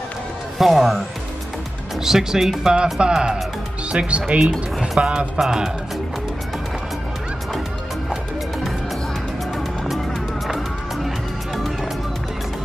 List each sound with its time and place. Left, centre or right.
0.6 s speech: centre
2.0 s speech: centre
3.9 s speech: right
5.4 s speech: centre